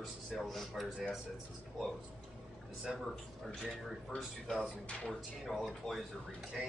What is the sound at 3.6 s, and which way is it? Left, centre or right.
Speech, centre.